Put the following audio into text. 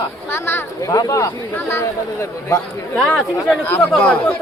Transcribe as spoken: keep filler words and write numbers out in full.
মামা। বাবা। না, চিকিৎসা। আব্বা।